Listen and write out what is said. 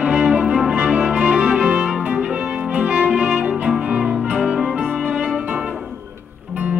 (no speech)